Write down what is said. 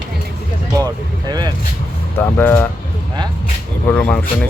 তো আমরা গরুর মাংস নিচ্ছি।